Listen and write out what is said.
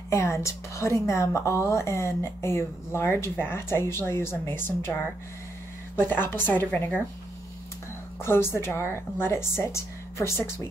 And putting them all in a large vat. I usually use a mason jar with apple cider vinegar. Close the jar and let it sit for 6 weeks.